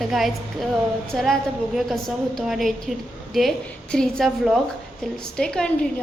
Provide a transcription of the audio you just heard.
Guys, चला आता बघूया कसा होतो हा डे 3चा व्लॉग. तर स्टे कंटिन्यू.